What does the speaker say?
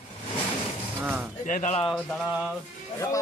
হ্যাঁ। দাঁড়াও দাঁড়াও।